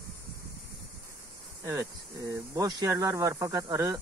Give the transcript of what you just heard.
Evet, boş yerler var fakat arı